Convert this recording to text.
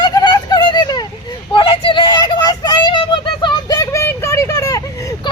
করে দিলে। বলেছিল এক মাস টাইমের মধ্যে সব দেখবে, ইনকোয়ারি করে।